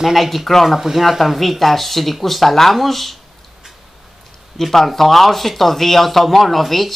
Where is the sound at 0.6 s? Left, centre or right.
Centre.